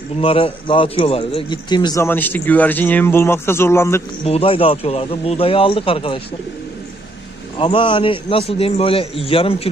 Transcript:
Bunları dağıtıyorlardı. Gittiğimiz zaman işte güvercin yemi bulmakta zorlandık. Buğday dağıtıyorlardı. Buğdayı aldık arkadaşlar. Ama hani nasıl diyeyim, böyle yarım kilo.